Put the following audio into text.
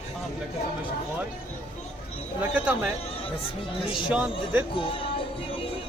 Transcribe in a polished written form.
Aha plaketa me jî vay. Plaketa me nîşan dide ku.